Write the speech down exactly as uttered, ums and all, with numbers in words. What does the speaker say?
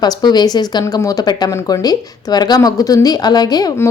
పసుపు వేసేసి కనుక మూత పెట్టామనుకోండి, త్వరగా మగ్గుతుంది. అలాగే.